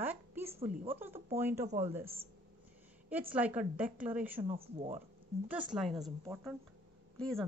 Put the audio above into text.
Back peacefully. What was the point of all this? It's like a declaration of war. This line is important. Please.